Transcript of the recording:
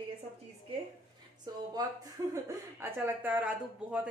ये सब चीज़ के। सो बहुत अच्छा लगता है और आदू बहुत।